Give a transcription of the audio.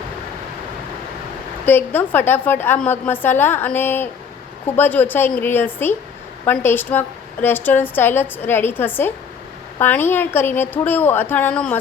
તો એકદમ ફટાફટ આ મગ મસાલા અને ખૂબ જ ઓછા ઇન્ગ્રીડિયન્ટ્સથી પણ ટેસ્ટમાં રેસ્ટોરન્ટ સ્ટાઇલ જ રેડી થશે. પાણી એડ કરીને થોડો એવો અથાણાનો.